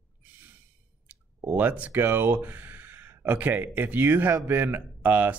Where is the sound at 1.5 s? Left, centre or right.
Centre.